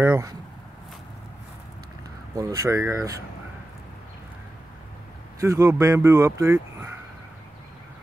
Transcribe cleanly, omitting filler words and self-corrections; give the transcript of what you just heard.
Wanted to show you guys just a little bamboo update.